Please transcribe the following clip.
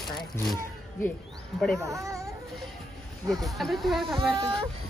जी। ये बड़े वाला, ये देखिए। अबे तू।